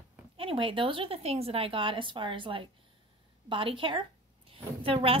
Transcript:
Anyway, those are the things that I got as far as like body care. The rest